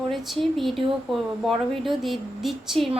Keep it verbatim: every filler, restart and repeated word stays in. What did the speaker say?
করেছি, ভিডিও বড় ভিডিও দিচ্ছি।